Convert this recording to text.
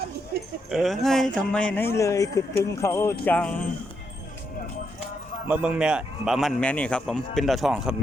เออให้ทำไมไหนเลยคิดถึงเขาจัง มาเบิ่งแม่บามันแม่นี่ครับผมเป็นตาทองครับ